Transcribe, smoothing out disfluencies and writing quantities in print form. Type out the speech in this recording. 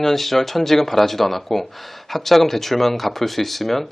시절 천직은 바라지도 않았고 학자금 대출만 갚을 수 있으면